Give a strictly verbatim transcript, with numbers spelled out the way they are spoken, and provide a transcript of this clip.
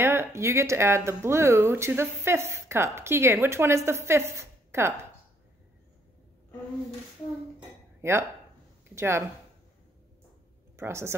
You get to add the blue to the fifth cup. Keegan, which one is the fifth cup? Um, this one. Yep. Good job. Process.